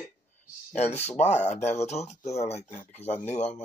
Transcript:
And this is why I never talked to her like that, because I knew I'm